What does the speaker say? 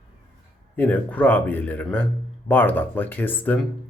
Yine kurabiyelerimi bardakla kestim.